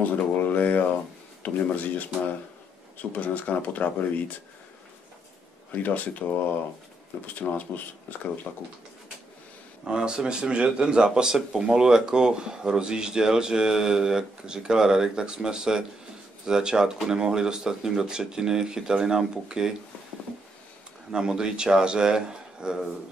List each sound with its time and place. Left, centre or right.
0.0 s speech: left
5.7 s speech: left
9.8 s speech: centre
21.1 s speech: centre